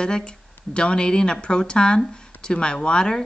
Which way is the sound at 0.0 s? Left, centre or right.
Left.